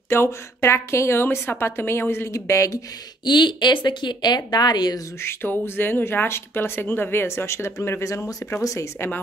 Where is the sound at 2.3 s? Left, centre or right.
Left.